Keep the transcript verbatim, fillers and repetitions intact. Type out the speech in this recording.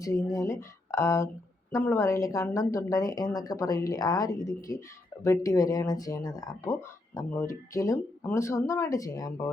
കഴിഞ്ഞാൽ നമ്മൾ പറയില്ലേ കണ്ടം തുണ്ടനെ എന്നൊക്കെ പറയില്ലേ, ആ രീതിക്ക് വെട്ടി വരികയാണ് ചെയ്യണത്. അപ്പോൾ നമ്മളൊരിക്കലും നമ്മൾ സ്വന്തമായിട്ട് ചെയ്യാൻ.